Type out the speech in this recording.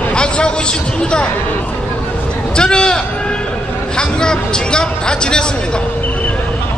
안수하고 싶습니다. 저는 환갑, 진갑 다 지냈습니다.